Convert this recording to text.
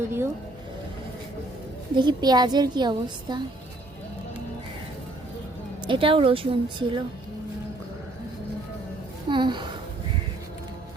যদিও। দেখি পেঁয়াজের কি অবস্থা। এটাও রসুন ছিল।